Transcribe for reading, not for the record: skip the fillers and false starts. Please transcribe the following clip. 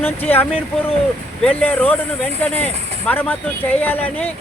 నుంచి అమీన్పూర్ వెళ్లే రోడ్డును వెంటనే మరమ్మతు చేయాలని.